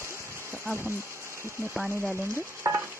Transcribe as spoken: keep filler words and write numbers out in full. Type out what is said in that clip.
तो अब हम इसमें पानी डालेंगे।